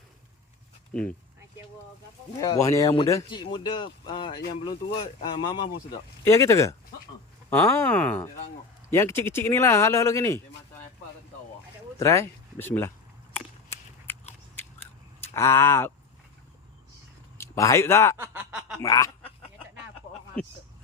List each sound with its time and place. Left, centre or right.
0.9 s speech: centre
2.4 s speech: centre
11.9 s speech: centre
14.1 s biting: centre
15.2 s speech: centre
17.3 s speech: centre
18.2 s snicker: centre
18.8 s speech: centre
20.4 s speech: centre